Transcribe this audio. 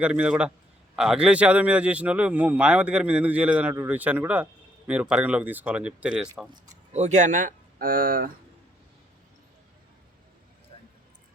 గారి మీద కూడా, అఖిలేష్ యాదవ్ మీద చేసిన వాళ్ళు మాయావతి గారి మీద ఎందుకు చేయలేదు అన్నటువంటి విషయాన్ని కూడా మీరు పరిగణలోకి తీసుకోవాలని చెప్పి తెలియజేస్తాం. ఓకే అన్న.